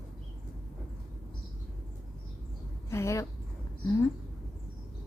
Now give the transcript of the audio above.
ได้ลูก อืม